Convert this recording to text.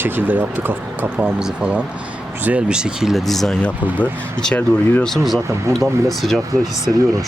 Şekilde yaptı kapağımızı falan. Güzel bir şekilde dizayn yapıldı. İçeri doğru giriyorsunuz, zaten buradan bile sıcaklığı hissediyorum.